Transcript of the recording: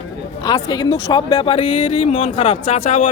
আজকে কিন্তু সব ব্যাপারীরই মন খারাপ। চাচা।